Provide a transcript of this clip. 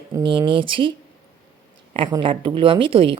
নিয়ে নিয়েছি। এখন লাড্ডুগুলো আমি তৈরি।